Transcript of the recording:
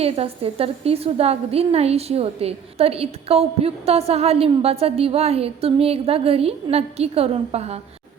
येत असते, तर ती सुद्धा अगदी नाहीशी होते. तर इतका उपयुक्त असा हा लिंबाचा दिवा आहे, तुम्ही एकदा घरी नक्की करून पहा.